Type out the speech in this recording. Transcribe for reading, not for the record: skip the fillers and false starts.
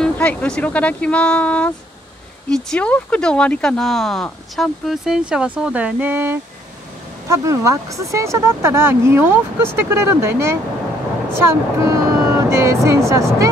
はい、後ろから来ます。1往復で終わりかな。シャンプー洗車はそうだよね。多分ワックス洗車だったら2往復してくれるんだよね。シャンプーで洗車して。